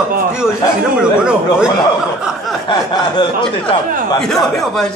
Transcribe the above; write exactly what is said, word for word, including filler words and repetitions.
Digo, yo ese nombre lo conozco. Lo conozco. ¿Dónde está? Y no veo para.